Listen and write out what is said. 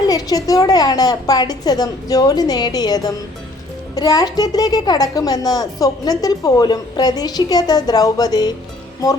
ലക്ഷ്യത്തോടെയാണ് പഠിച്ചതും ജോലി നേടിയതും. രാഷ്ട്രീയത്തിലേക്ക് കടക്കുമെന്ന് സ്വപ്നത്തിൽ പോലും പ്രതീക്ഷിക്കാത്ത ദ്രൗപദി.